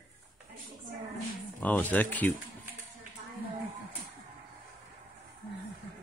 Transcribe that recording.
Wow, is that cute?